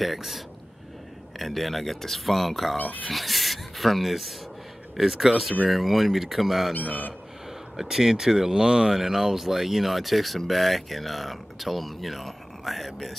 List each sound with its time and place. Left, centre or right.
0.0 s speech: centre
1.4 s speech: centre
6.7 s a man's voice: left
7.7 s speech: centre